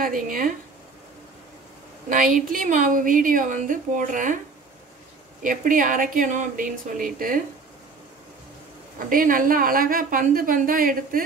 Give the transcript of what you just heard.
நான் இட்லி மாவு வீடியோ வந்து போடுறேன், எப்படி அரைக்கணும் அப்படின்னு சொல்லிட்டு. அப்படியே நல்லா அழகாக பந்து பந்தாக எடுத்து.